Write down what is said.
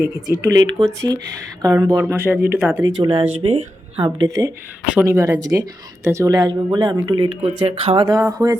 রেখেছি। একটু লেট করছি কারণ বরমশাই আজকে একটু তাড়াতাড়ি চলে আসবে হাফ ডেতে, শনিবার আজকে, তা চলে আসবে বলে আমি একটু লেট করছি। আর খাওয়া দাওয়া হয়েছে।